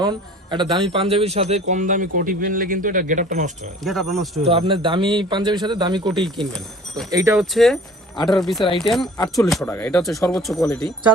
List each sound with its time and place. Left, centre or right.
0.0 s speech: centre
3.8 s speech: centre
4.4 s a man's voice: centre
6.5 s speech: centre